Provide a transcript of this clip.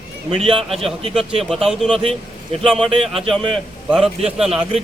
Media આજે હકીકત છે એ બતાવતું નથી. એટલા માટે આજે અમે ભારત દેશના નાગરિક.